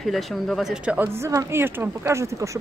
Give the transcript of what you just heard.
Chwilę się do Was jeszcze odzywam i jeszcze Wam pokażę tylko szybko.